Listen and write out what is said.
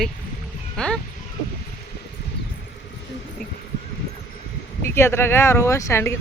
ಹಾಂ, ಈಗ ಅದ್ರಾಗ ಅವ್ರವ್ವ ಸಂಡ್ಗಿ.